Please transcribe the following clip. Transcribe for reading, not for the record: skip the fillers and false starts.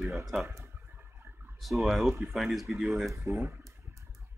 Your attack. So I hope you find this video helpful.